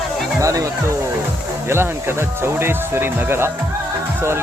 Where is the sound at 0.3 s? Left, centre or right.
Right.